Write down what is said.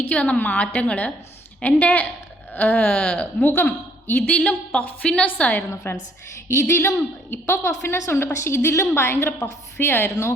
എനിക്ക് വന്ന മാറ്റങ്ങൾ, എന്റെ മുഖം ഇതിലും പഫിനെസ് ആയിരുന്നു ഫ്രണ്ട്സ്. ഇതിലും ഇപ്പോൾ പഫിനെസ് ഉണ്ട്, പക്ഷേ ഇതിലും ഭയങ്കര പഫി ആയിരുന്നു.